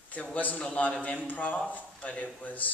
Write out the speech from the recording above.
There wasn't a lot of improv, but it was.